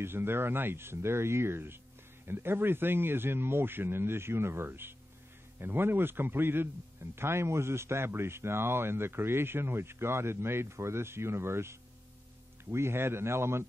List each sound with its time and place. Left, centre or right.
0.0 s a man's voice: right